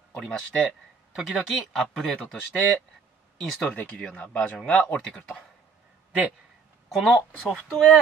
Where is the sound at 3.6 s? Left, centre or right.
Left.